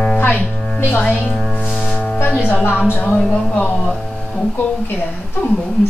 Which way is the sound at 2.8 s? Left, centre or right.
Left.